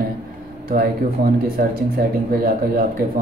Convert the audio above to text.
तो iQOO phone की searching setting पे जाकर जो आपके फ़ोन।